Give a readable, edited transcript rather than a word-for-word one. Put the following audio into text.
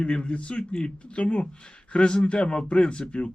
Він відсутній, тому хризантема, в принципі,